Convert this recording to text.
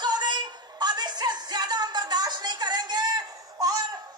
हो गई, अब इससे ज्यादा हम बर्दाश्त नहीं करेंगे। और।